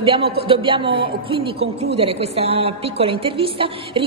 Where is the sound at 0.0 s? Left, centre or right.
Right.